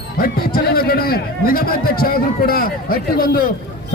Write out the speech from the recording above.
ಹಟ್ಟಿ ಚಲನಗಡೆ ನಿಗಮಾಧ್ಯಕ್ಷ ಆದರೂ ಕೂಡ ಹಟ್ಟಿಗೊಂದು.